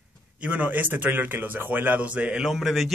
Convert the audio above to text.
Y bueno, este tráiler que los dejó helados de El Hombre de